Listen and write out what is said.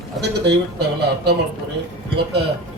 ಅದಕ್ಕೆ ದಯವಿಟ್ಟು ತಾವೆಲ್ಲ ಅರ್ಥ ಮಾಡ್ಕೋರಿ. ಇವತ್ತ.